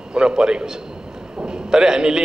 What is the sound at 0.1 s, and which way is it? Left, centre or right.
A man's voice, right.